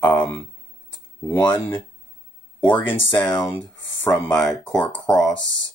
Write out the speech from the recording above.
One organ sound from my Korg Kross.